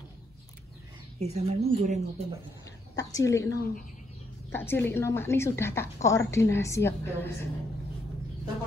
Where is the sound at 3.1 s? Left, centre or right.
Centre.